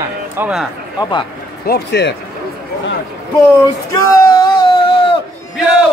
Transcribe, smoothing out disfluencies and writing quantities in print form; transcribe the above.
Oba, oba, chłopcy. Polska!